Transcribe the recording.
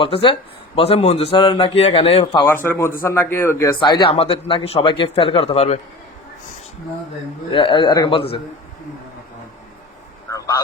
বলতেছে, বলছে মঞ্জু স্যার নাকি এখানে পাওয়ার স্যার, মঞ্জু স্যার নাকি চাইলে আমাদের নাকি সবাইকে ফেল করতে পারবে, এরকম বলতেছে।